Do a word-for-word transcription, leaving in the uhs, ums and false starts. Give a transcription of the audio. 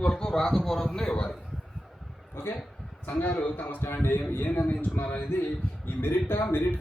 వరకు రాతపూర్వకంగా ఇవ్వాలి. ఓకే, సంఘాలు తమ స్టాండ్ ఏం ఏం నిర్ణయించుకున్నారు అనేది ఈ మెరిటా మెరిట్.